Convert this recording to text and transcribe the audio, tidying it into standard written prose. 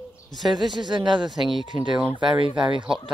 So this is another thing you can do on very, very hot